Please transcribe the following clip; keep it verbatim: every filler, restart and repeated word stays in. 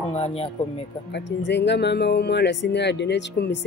Kuŋŋaanyaako mmeka? Kati nze nga maama w'omwana sirina yadde n'ekikumi.